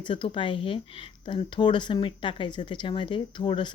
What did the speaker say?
तूप आहे हे. तर थोडंसं मीठ टाकायचं त्याच्यामध्ये, थोडंसं.